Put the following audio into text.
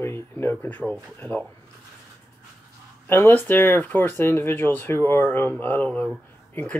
No control at all. Unless they're, of course, the individuals who are, I don't know, in